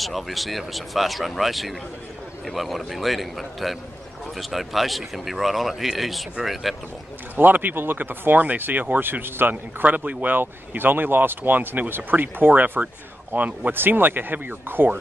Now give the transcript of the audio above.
Obviously, if it's a fast run race, he won't want to be leading, but if there's no pace, he can be right on it. He's very adaptable. A lot of people look at the form, they see a horse who's done incredibly well. He's only lost once, and it was a pretty poor effort on what seemed like a heavier course.